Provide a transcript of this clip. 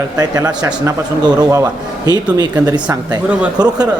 बाळगताय, त्याला शासनापासून गौरव व्हावा हेही तुम्ही एकंदरीत सांगताय. बरोबर. खरोखर.